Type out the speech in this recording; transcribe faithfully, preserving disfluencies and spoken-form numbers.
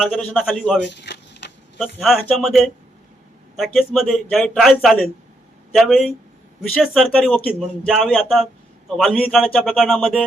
मार्गदर्शनाखाली व्हावे. तर ह्या ह्याच्यामध्ये, त्या केसमध्ये ज्यावेळी ट्रायल चालेल त्यावेळी विशेष सरकारी वकील म्हणून, ज्यावेळी आता वाल्मिकी कराडच्या प्रकरणामध्ये.